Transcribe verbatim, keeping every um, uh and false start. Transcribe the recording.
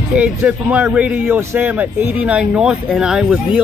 Hey, it's it for my Radio U S A. I'm at eighty-nine North, and I'm with Neil.